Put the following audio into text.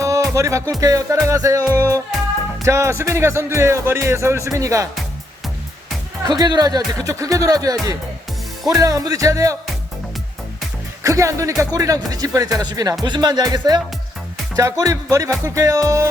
머리 바꿀게요. 따라가세요. 자, 수빈이가 선두예요. 머리에서 수빈이가. 크게 돌아줘야지. 그쪽 크게 돌아줘야지. 꼬리랑 안 부딪혀야 돼요. 크게 안 도니까 꼬리랑 부딪힐 뻔했잖아, 수빈아. 무슨 말인지 알겠어요? 자, 꼬리 머리 바꿀게요.